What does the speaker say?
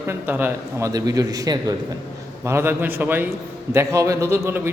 তারা আমাদের ভিডিওটি শেয়ার করে দেবেন। ভালো থাকবেন সবাই, দেখা হবে নতুন কোনো।